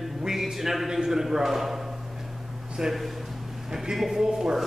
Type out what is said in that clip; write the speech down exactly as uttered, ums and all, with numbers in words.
Weeds and everything's gonna grow. Said, and people fall for it.